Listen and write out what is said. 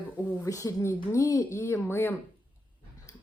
У вихідні дні, і ми.